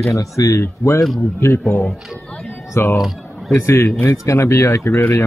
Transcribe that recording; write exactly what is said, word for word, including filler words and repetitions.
You're gonna see wave of people. So let's see, and it's gonna be like really.